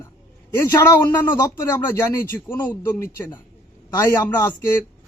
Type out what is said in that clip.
এছাড়া অন্যান্য দপ্তরে আমরা জানিয়েছি, কোনো উদ্যোগ নিচ্ছে না। তাই আমরা আজকে